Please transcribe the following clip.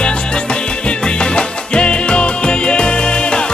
Mi vivir. Quien lo creyera.